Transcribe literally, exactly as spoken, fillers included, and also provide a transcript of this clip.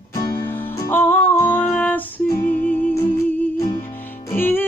All I see is.